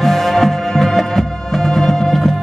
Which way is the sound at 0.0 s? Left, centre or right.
Centre.